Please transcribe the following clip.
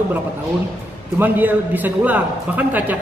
Berapa tahun, cuman dia desain ulang. Bahkan kaca.